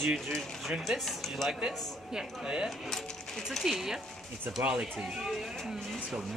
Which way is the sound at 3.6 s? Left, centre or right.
Centre.